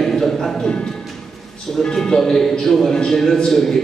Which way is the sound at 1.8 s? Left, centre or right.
Centre.